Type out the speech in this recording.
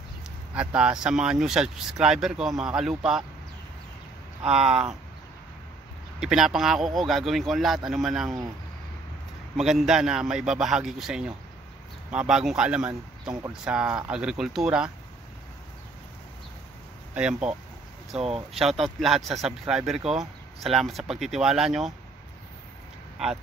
At sa mga new subscriber ko, mga kalupa, ipinapangako ko, gagawin ko ang lahat, ano man ang maganda na maibabahagi ko sa inyo. Mga bagong kaalaman tungkol sa agrikultura. Ayan po. So, shout out lahat sa subscriber ko. Salamat sa pagtitiwala nyo. At